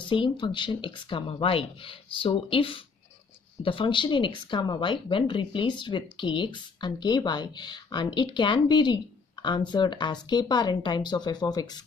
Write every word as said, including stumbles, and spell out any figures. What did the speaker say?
Same function x comma y. So if the function in x comma y when replaced with kx and ky, and it can be answered as k power n times of f of x.